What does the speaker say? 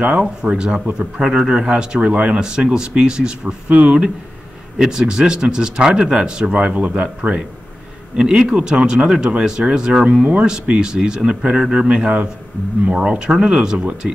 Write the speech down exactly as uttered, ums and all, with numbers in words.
For example, if a predator has to rely on a single species for food, its existence is tied to that survival of that prey. In ecotones and other diverse areas, there are more species, and the predator may have more alternatives of what to